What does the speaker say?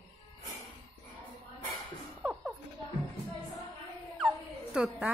तोता।